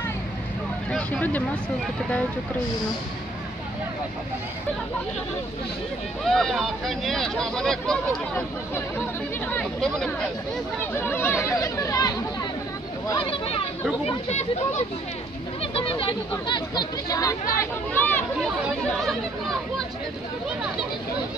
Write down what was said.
Наші люди масово покидають Україну. Конечно, а мене хто? А хто мене?